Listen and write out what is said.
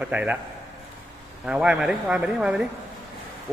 เข้าใจละ ว่ายมาดิว่ายมาดิว่ายมาดิ。